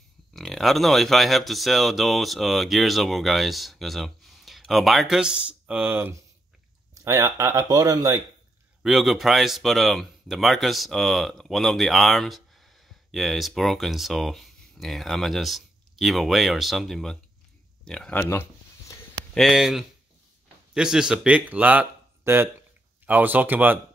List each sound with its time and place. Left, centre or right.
0.3 s speech: centre
5.9 s speech: right
7.1 s speech: right
7.5 s speech: right
8.8 s speech: centre
19.3 s a man's voice: centre
21.4 s speech: right
22.2 s speech: right
23.0 s speech: right